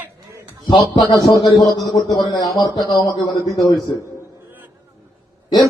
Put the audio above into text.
সব টাকা সরকারি বরাদ্দ করতে পারি নাই, আমার টাকা আমাকে মানে দিতে হয়েছে।